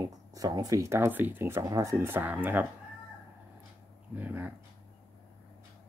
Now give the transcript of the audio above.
2494 ถึง 2503 นะครับ นี่นะ